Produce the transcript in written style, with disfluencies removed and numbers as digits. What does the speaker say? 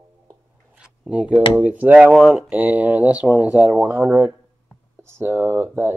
Nico gets that one, and this one is out of 100. So that